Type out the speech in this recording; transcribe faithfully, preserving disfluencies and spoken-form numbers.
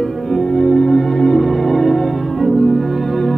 (no speech)